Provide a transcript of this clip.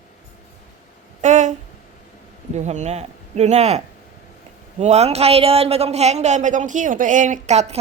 เออ ดูทำหน้า ดูหน้า หวงใครเดินไปตรงแท้งเดินไปตรงที่ของตัวเองกัด